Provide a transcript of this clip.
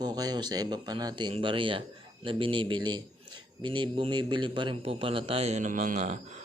Po kayo sa iba pa nating barya na binibili. Bumibili pa rin po pala tayo ng mga